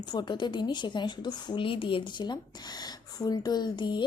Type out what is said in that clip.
ফটোতে দিইনি, সেখানে শুধু ফুলই দিয়ে দিয়েছিলাম। ফুল টুল দিয়ে।